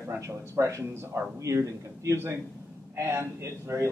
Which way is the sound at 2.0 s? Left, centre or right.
Right.